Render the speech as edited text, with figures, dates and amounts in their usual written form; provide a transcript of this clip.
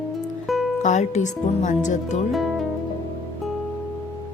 1/4 teaspoon மஞ்சத்தூள்.